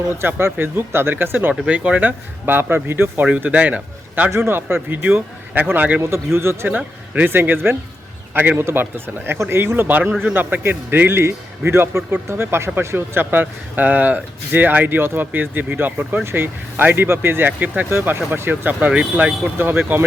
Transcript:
হচ্ছে আপনার ফেসবুক তাদের কাছে নোটিফাই করে না বা আপনার ভিডিও ফর ইউতে দেয় না। তার জন্য আপনার ভিডিও এখন আগের মতো ভিউজ হচ্ছে না, রিচ এঙ্গেজমেন্ট আগের মতো বাড়তেছে না। এখন এইগুলো বাড়ানোর জন্য আপনাকে daily video upload করতে হবে। পাশাপাশি হচ্ছে আপনার যে আইডি অথবা পেজ দিয়ে ভিডিও আপলোড করেন সেই আইডি বা পেজে অ্যাক্টিভ থাকতে হবে। পাশাপাশি হচ্ছে আপনার রিপ্লাই করতে হবে, কমেন্ট।